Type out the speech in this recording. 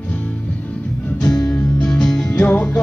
You're